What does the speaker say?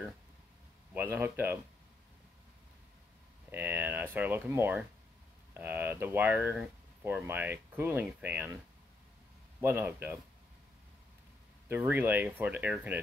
Wasn't hooked up. And I started looking more. The wire for my cooling fan wasn't hooked up. The relay for the air conditioner.